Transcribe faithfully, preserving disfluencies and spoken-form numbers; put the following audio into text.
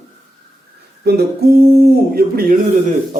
இப்போ இந்த கூ எப்படி எழுதுறது?